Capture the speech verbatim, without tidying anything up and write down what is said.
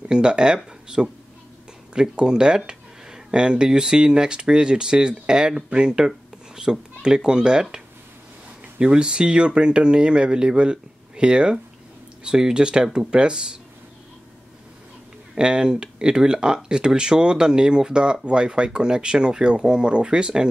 in the app. So click on that, and you see next page it says add printer. So click on that. You will see your printer name available here. So you just have to press, and it will uh, it will show the name of the Wi-Fi connection of your home or office, and